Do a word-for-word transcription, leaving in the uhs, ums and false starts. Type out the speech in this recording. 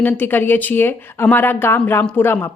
વિનંતી કરીએ છીએ, અમારા ગામ રામપુરામાં.